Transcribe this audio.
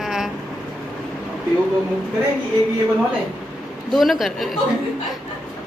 हाँ। पीहू को मुक्त करें कि एक ये बनवा लें? दोनों कर।